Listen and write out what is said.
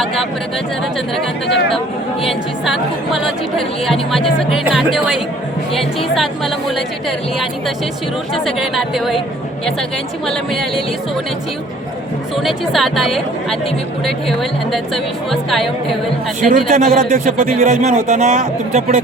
काका प्रकाशदादा चंद्रकांत जगताप यांची साथ खूप मोलाची ठरली आणि माझे सगळे नातेवाईक यांचीही साथ मला मोलाची ठरली आणि तसेच शिरूरचे सगळे नातेवाईक या सगळ्यांची मला मिळालेली सोन्याची सोन्याची साथ आहे आणि ती मी पुढे ठेवेल आणि त्यांचा विश्वास कायम ठेवेल आणि शिरूरच्या नगराध्यक्षपदी विराजमान होताना तुमच्या पुढे.